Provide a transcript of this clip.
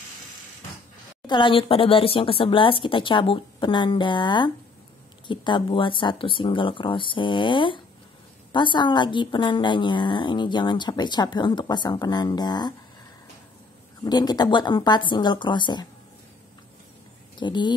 Kita lanjut pada baris yang ke-11, kita cabut penanda. Kita buat satu single crochet. Pasang lagi penandanya. Ini jangan capek-capek untuk pasang penanda. Kemudian kita buat 4 single crochet. Jadi